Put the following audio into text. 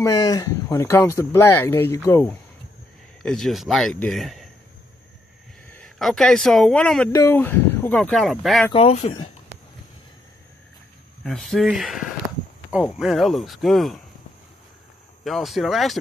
Man, when it comes to black, there you go. It's just like that. Okay, so what I'm gonna do, we're gonna kind of back off it and see. Oh man, that looks good. Y'all see, I'm actually